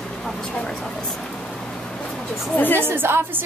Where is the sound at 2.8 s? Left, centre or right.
Right.